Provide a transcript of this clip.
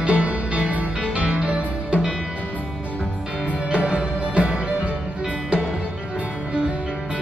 (no speech)